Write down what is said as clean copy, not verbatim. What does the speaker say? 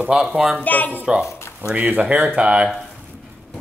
The popcorn plus the straw. We're going to use a hair tie.